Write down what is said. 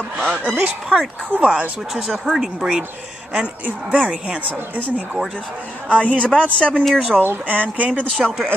At least part Kuvasz, which is a herding breed, and he's very handsome. Isn't he gorgeous? He's about 7 years old and came to the shelter.